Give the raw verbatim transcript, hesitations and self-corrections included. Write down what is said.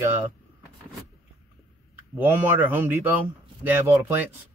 Uh, Walmart or Home Depot, they have all the plants.